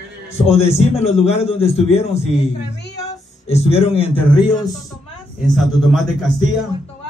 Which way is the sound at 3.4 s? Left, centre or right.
Centre.